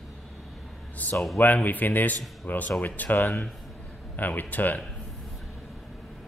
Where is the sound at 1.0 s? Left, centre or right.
Left.